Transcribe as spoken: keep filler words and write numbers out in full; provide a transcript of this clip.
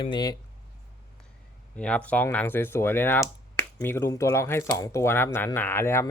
ล่มนี้ นี่ครับซองหนังสวยๆเลยนะครับ มีกระดุมตัวล็อกให้ สอง ตัวนะครับ หนาๆเลยครับ